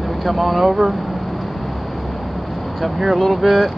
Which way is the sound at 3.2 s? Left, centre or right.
Centre.